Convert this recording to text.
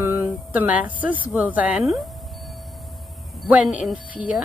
The masses will then, when in fear